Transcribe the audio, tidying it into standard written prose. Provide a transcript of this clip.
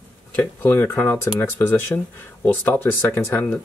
Okay, pulling the crown out to the next position, we'll stop the seconds hand.